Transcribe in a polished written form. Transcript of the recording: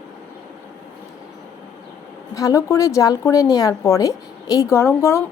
ভালো করে জাল করে নেওয়ার পরে এই গরম গরম